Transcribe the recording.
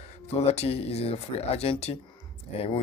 So that he is a free agent.